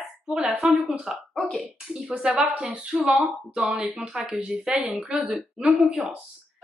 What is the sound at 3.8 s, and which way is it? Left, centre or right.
Speech, centre.